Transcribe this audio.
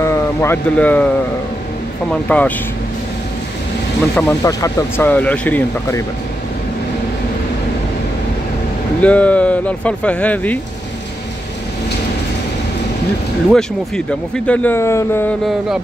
معدل 18، من 18 حتى ل 20 تقريبا. الألفالفا هذه الواش مفيدة؟ مفيدة.